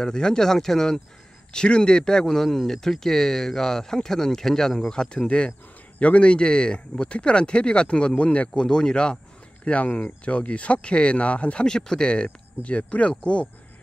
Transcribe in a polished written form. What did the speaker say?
그래서 현재 상태는 지른 데 빼고는 들깨가 상태는 괜찮은 것 같은데, 여기는 이제 뭐 특별한 퇴비 같은 건 못 냈고 논이라 그냥 저기 석회나 한 30푸대 이제 뿌렸고,